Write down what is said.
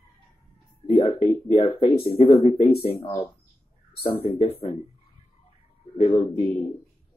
They will be facing of something different. They will be